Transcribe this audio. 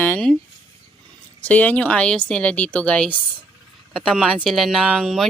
So, yan yung ayos nila dito, guys. Tatamaan sila ng morning.